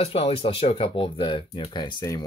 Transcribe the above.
Last but not least, I'll show a couple of the, kind of same